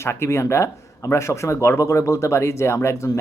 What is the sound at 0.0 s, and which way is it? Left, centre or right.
Speech, left.